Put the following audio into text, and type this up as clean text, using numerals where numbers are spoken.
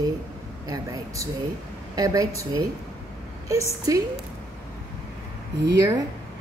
Erbij 2, erbij 2 is 10. Hier.